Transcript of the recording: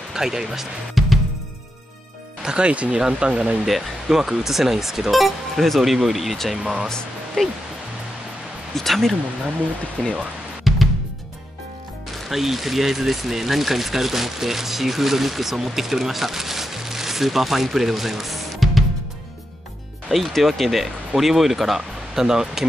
書いてありました。高い位置にランタンがないんでうまく映せないんですけど、とりあえずオリーブオイル入れちゃいます。はい、炒めるもん何も持ってきてねえわ。はい、とりあえずですね、何かに使えると思ってシーフードミックスを持ってきておりました。スーパーファインプレーでございます。はい、というわけでオリーブオイルからだんだん煙